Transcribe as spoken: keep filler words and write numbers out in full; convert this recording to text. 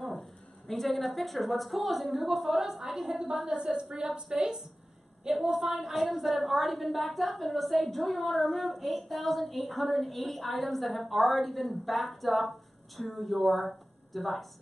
And you take enough pictures. What's cool is in Google Photos, I can hit the button that says free up space. It will find items that have already been backed up, and it'll say, do you want to remove eight thousand eight hundred eighty items that have already been backed up to your device?